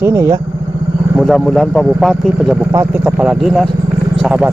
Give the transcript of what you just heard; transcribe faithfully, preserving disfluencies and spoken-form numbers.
Sini ya. Mudah-mudahan Pak Bupati, Pejabat Bupati, Kepala Dinas, sahabat.